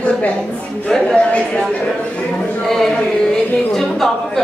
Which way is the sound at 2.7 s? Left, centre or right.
Centre.